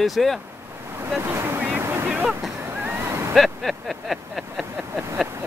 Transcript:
Dessert? Bah, si vous voulez congélo.